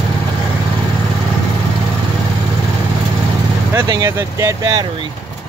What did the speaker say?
That thing has a dead battery.